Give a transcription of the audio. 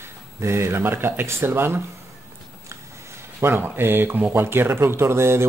De la marca Excelvan. Bueno, como cualquier reproductor de